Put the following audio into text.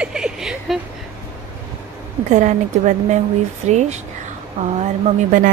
घर आने के बाद मैं हुई फ्रेश और मम्मी बना।